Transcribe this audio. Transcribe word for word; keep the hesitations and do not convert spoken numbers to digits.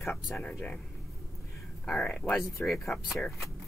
Cups energy. All right, why is the Three of Cups here?